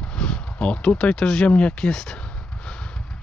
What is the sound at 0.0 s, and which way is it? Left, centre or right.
Speech, centre.